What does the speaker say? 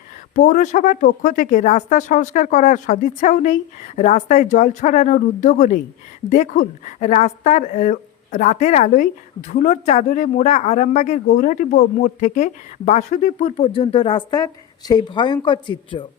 পৌরসভার পক্ষ থেকে রাস্তা সংস্কার করার সদিচ্ছাও নেই, রাস্তায় জল ছড়ানোর উদ্যোগও নেই। দেখুন, রাস্তার রাতের আলোয় ধুলোর চাদরে মোড়া আরামবাগের গৌরহাটি মোড় থেকে বাসুদেবপুর পর্যন্ত রাস্তার সেই ভয়ঙ্কর চিত্র।